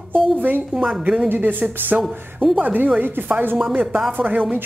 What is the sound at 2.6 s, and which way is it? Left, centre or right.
Speech, right.